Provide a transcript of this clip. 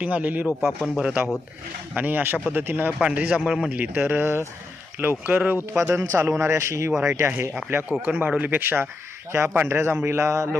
आलेली रोपं आपण भरत आहोत आणि अशा पद्धतीनं पांढरी जांभळ म्हटली तर लवकर उत्पादन चालू होणारी अशी ही व्हरायटी आहे. आपल्या कोकण भाडोलीपेक्षा ह्या पांढऱ्या जांभळीला.